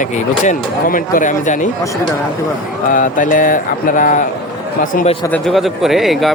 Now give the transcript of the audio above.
বুঝছেন, কমেন্ট করে আমি জানি। অসুবিধা নেই, আনতে পারবেন। তাহলে আপনারা মাসুম ভাইয়ের সাথে যোগাযোগ করে এই।